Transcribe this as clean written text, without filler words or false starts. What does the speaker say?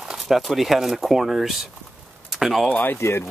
That's what he had in the corners. And all I did